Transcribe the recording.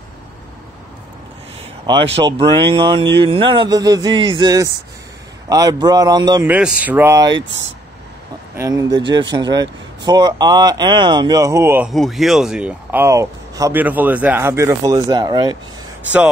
I shall bring on you none of the diseases I brought on the Misrites and the Egyptians, right? For I am Yahuwah who heals you. Oh, how beautiful is that? How beautiful is that, right? So,